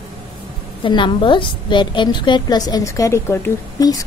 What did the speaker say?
The numbers where m square plus n square equal to p square.